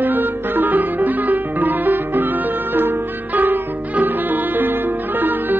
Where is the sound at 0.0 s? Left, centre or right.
Right.